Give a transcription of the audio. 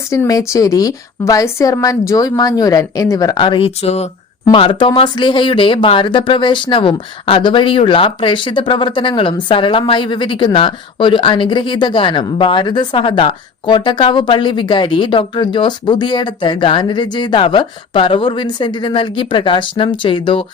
Mecheri, vice chairman Joy Manjooran എന്നിവർ അറിയിച്ചു. മാർത്തോമാ ശ്ലീഹയുടെ ഭാരതപ്രവേശനവും അതുവഴിയുള്ള പ്രേഷിത പ്രവർത്തനങ്ങളും സരളമായി വിവരിക്കുന്ന ഒരു അനുഗ്രഹീത ഗാനം ഭാരത സഹദ കോട്ടക്കാവ് പള്ളി വികാരി ഡോക്ടർ ജോസ് പുതിയേടത്ത് ഗാനരചയിതാവ് പറവൂർ വിൻസെന്റിന് നൽകി പ്രകാശനം ചെയ്തു.